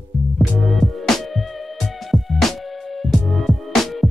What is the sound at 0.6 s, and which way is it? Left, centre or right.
Music, centre.